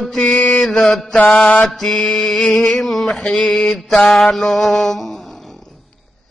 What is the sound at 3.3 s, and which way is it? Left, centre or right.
Mantra, left.